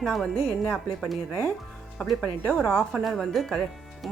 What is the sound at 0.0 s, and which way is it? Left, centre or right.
Speech, centre.